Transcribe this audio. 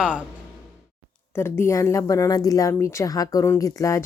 तर दियानला बनाना दिला, मी चहा करून घेतला.